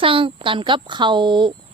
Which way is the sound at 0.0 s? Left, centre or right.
Right.